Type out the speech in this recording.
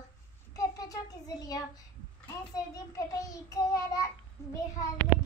Pepe çok üzülüyor. En sevdiğim Pepe'yi yıkayarak bir hale.